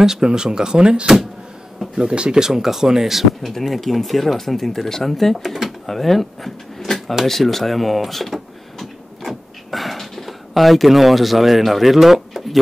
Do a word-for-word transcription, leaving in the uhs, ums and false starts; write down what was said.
Pero no son cajones. Lo que sí que son cajones, tenía aquí un cierre bastante interesante. A ver, a ver si lo sabemos. Ay, que no vamos a saber en abrirlo. Yo